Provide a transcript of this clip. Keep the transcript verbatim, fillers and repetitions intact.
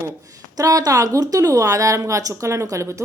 తర్వాత గుర్తులు ఆధారంగా చుక్కలను కలుపుతూ.